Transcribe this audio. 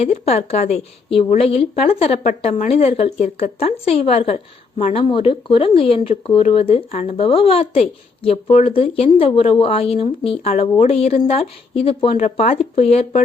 எதிர்பார்க்காதே. இவ்வுலகில் பலதரப்பட்ட மனிதர்கள் இருக்கத்தான் செய்வார்கள். மனம் ஒரு குரங்கு என்று கூறுவது அனுபவ வார்த்தை. எப்பொழுது எந்த உறவு ஆயினும் நீ அளவோடு இருந்தால் இது போன்ற பாதிப்பு ஏற்படும்.